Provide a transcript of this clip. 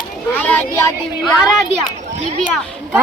ఆరాధ్య, దివ్య, ఆరాధ్య, దివ్య.